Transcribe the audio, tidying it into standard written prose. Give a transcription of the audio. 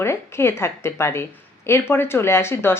করে খেয়ে থাকতে পারি। এরপরে চলে আসি 10।